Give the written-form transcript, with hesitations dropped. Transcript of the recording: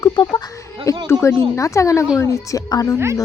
পাপা একটুখানি নাচা গানা করে নিচ্ছে আনন্দ।